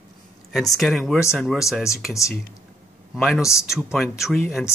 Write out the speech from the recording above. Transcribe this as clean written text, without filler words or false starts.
And it's getting worse and worse, as you can see. Minus 2.3 and